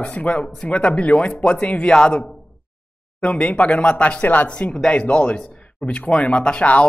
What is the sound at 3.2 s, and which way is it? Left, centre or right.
Speech, left.